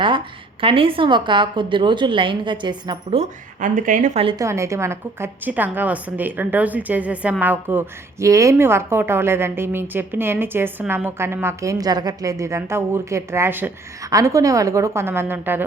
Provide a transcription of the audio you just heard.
కనీసం ఒక కొద్ది రోజులు లైన్గా చేసినప్పుడు అందుకైన ఫలితం అనేది మనకు ఖచ్చితంగా వస్తుంది. 2 రోజులు చేసేసాం, మాకు ఏమీ వర్కౌట్ అవ్వలేదండి, మేము చెప్పినవన్నీ చేస్తున్నాము కానీ మాకేం జరగట్లేదు, ఇదంతా ఊరికే ట్రాష్ అనుకునే వాళ్ళు కూడా కొంతమంది ఉంటారు.